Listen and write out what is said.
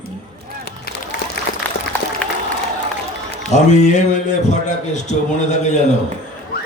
আমি এমএলএ ফাটাকেষ্ট, মনে থাকে যেন।